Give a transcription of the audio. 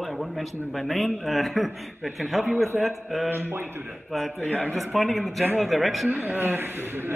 I won't mention them by name, that can help you with that. Point to them. But yeah, I'm just pointing in the general direction.